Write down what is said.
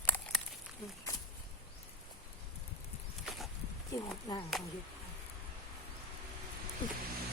ที่หดน้ำเขาอยู่